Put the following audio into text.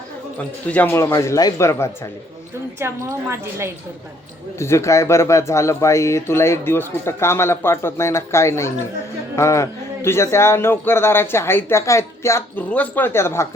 पण तुझ्यामुळं माझी लाईफ बरबाद झाली. तुमच्यामुळं माझी लाईफ बरबाद झाली. तुझं काय बरबाद झालं बाई? तुला एक दिवस कुठं कामाला पाठवत नाही ना काय नाही मी. हा, तुझ्या त्या नोकरदाराच्या आई त्या काय त्यात रोज पळत्यात भाकर.